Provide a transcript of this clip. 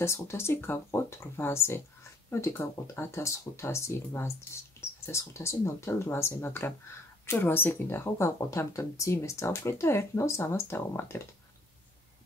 1500 გავყოთ 8-ზე. მოდი გავყოთ 1500 8-ზე, 1500 0.8-ზე, მაგრამ ჩვენ 8-ზე გვინდა ხო გავყოთ, ამიტომ მძიმეს წავშლით და 1 ნოლს ამას დავუმატებთ.